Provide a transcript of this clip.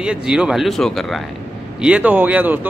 ये 0 value show कर रहा है। ये तो हो गया दोस्तों।